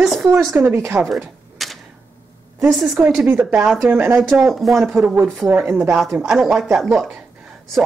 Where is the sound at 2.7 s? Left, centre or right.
Centre.